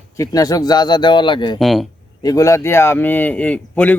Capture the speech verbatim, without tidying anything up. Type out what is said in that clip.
কীটনাশক যা যা দেওয়া লাগে হুম এগুলা দিয়ে আমি এই পলি।